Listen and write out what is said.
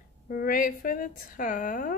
Right for the top.